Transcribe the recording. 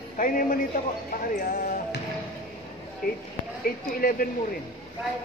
Kaya na yung manita ko, pare, 8 to 11 mu rin.